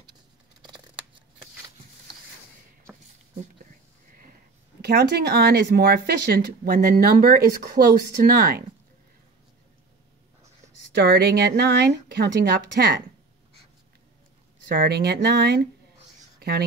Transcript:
Counting on is more efficient when the number is close to 9. Starting at 9, counting up 10. Starting at 9, counting